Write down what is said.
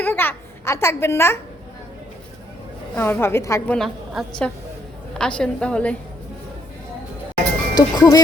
আর থাকবেন না? আমার ভাবি থাকবো না। আচ্ছা আসেন তাহলে। তো খুবই।